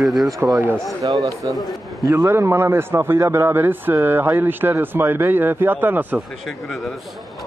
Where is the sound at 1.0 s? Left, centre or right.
Right.